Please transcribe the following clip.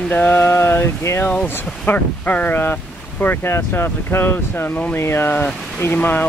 And gales are forecast off the coast. I'm only 80 miles.